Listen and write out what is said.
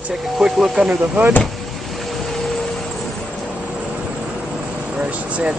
Take a quick look under the hood. Or I should say I